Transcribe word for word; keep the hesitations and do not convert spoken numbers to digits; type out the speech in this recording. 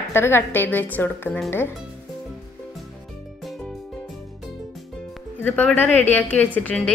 Butter cut ചെയ്ത് വെച്ച് കൊടുക്കുന്നുണ്ട്. ഇതിപ്പോൾ ഇവിടെ റെഡിയാക്കി വെച്ചിട്ടുണ്ട്.